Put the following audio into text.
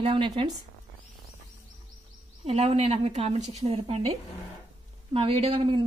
ఎలా ఉన్నాయి ఫ్రెండ్స్? ఎలా ఉన్నాయి నాకు మీ కామెంట్ సెక్షన్లో తెలపండి. మా వీడియో కనుక మీకు